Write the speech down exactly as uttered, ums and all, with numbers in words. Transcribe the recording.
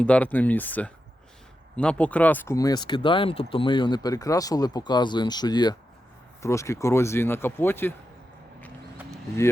Стандартне місце. На покраску ми скидаємо, тобто ми його не перекрашували, показуємо, що є трошки корозії на капоті. Є.